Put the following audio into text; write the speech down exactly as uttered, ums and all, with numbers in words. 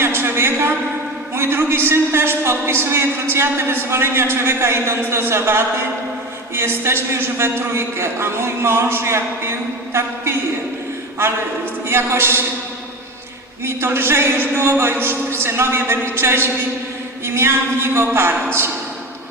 Człowieka. Mój drugi syn też podpisuje krucjatę wyzwolenia człowieka, idąc do Zawady. I jesteśmy już we trójkę, a mój mąż jak pił, tak pije. Ale jakoś mi to lżej już było, bo już synowie byli trzeźwi i miałam w nich oparcie.